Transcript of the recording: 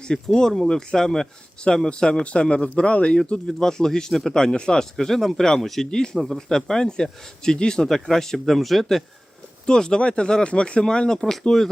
Всі формули, все ми розбирали. І тут від вас логічне питання. Саш, скажи нам прямо, чи дійсно зросте пенсія, чи дійсно так краще будемо жити? Тож, давайте зараз максимально простою.